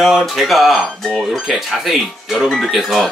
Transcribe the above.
제가 뭐 이렇게 자세히 여러분들께서